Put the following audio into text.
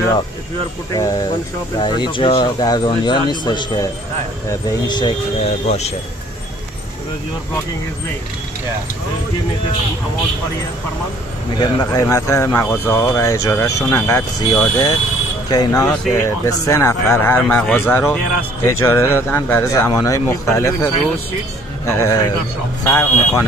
و هیچ جا در دنیا نیستش که به این شکل باشه. Because you are blocking his way. Give me this amount per year, per month. می‌گه قیمت مغازه ها و اجارهشون انقدر زیاده که اینا به سه نفر هر مغازه رو اجاره دادن برای زمانهای مختلف روز، فرق می‌کنه.